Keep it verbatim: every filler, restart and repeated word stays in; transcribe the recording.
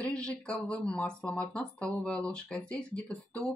Рыжиковым маслом. Одна столовая ложка. Здесь где-то сто.